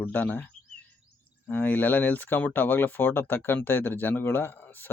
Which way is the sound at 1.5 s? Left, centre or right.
Left.